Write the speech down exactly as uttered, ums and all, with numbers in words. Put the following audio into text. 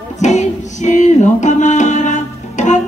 집실로 감아라.